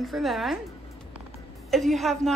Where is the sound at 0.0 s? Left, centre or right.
Centre.